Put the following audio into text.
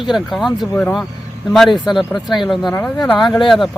சீக்கிரம் காஞ்சு போயிடும். இந்த மாதிரி சில பிரச்சனைகள் வந்ததுனால நாங்களே அதை.